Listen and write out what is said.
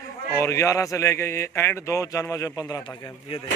और 11 से लेके ये एंड दो जानवर जो 15 तक है। ये देखें।